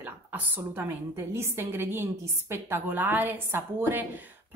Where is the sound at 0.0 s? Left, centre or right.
Right.